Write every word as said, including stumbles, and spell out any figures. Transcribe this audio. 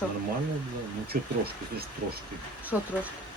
Нормально, да. Ну що трошки, ти ж трошки. Що трошки?